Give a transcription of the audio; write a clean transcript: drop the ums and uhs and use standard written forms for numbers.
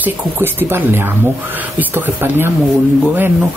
Se con questi parliamo, visto che parliamo con il governo.